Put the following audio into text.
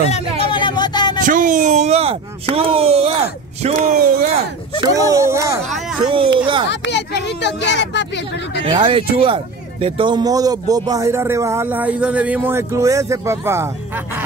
Sugar, sugar, sugar, sugar, sugar. Papi, el perrito quiere, papi, el perrito quiere. Deja de sugar. De todos modos, vos vas a ir a rebajarlas ahí donde vimos el club ese, papá.